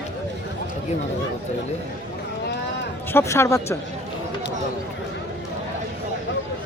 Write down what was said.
সব ষাঁড় বাচ্চা।